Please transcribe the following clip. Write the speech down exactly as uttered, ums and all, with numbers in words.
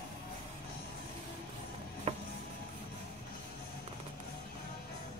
(no speech)